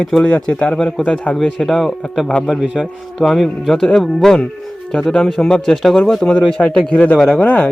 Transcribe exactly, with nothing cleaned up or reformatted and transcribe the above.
চলে যাচ্ছে, তারপরে কোথায় থাকবে সেটাও একটা ভাববার বিষয়। তো আমি যত বোন যতটা আমি সম্ভব চেষ্টা করব তোমাদের ওই সাইডটা ঘিরে দেওয়ার এখন, হ্যাঁ।